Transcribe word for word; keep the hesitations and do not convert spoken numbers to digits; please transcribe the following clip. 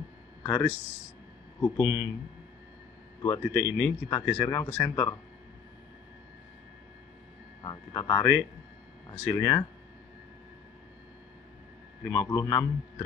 Garis hubung dua titik ini kita geserkan ke center. Nah, kita tarik, hasilnya lima puluh enam.